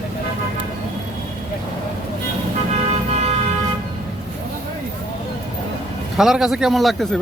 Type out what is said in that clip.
খালার কাছে কেমন লাগতেছে?